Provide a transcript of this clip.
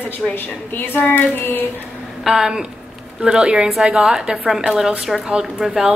Situation. These are the little earrings I got. They're from a little store called Rivelle